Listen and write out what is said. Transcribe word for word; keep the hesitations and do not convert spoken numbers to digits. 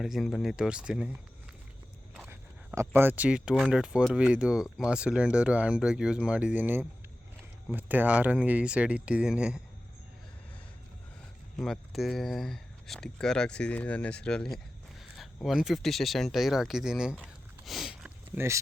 ಮಾಡಿದ್ದೀನಿ, ಬನ್ನಿ ತೋರಿಸ್ತೀನಿ. Apache two hundred four V ಇದು mass cylinder, hand brake use ಮಾಡಿದ್ದೀನಿ. ಮತ್ತು ಹಾರನ್ಗೆ ಈ ಸೈಡ್ ಇಟ್ಟಿದ್ದೀನಿ. ಮತ್ತು ಸ್ಟಿಕ್ಕರ್ ಹಾಕ್ಸಿದ್ದೀನಿ ನನ್ನ ಹೆಸರಲ್ಲಿ. One fifty session tyre ಹಾಕಿದ್ದೀನಿ. ನೆಕ್ಸ್ಟ್.